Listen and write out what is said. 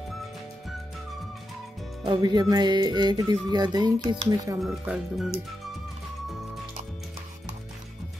अब ये मैं एक डिबिया दही की इसमें शामिल कर दूँगी।